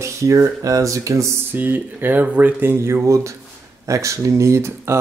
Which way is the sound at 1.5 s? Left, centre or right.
Right.